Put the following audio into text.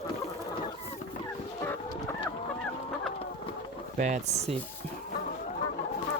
80.